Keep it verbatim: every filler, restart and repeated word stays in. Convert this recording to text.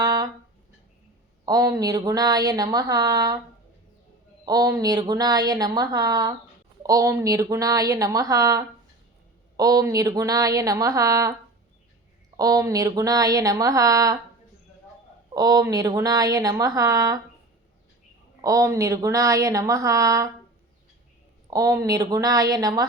ॐ निर्गुणाय नमः. ॐ निर्गुणाय नमः. ॐ निर्गुणाय नमः. ॐ निर्गुणाय नमः. ॐ निर्गुणाय नमः. ॐ निर्गुणाय नमः. ॐ निर्गुणाय नमः. ॐ निर्गुणाय नमः.